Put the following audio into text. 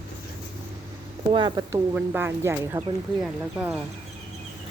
เพราะว่าประตูมันบานใหญ่ค่ะเพื่อนๆ แล้วก็